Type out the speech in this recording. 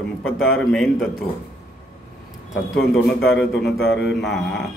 36 main தத்துவம். தத்துவம் 96 96ன்னா.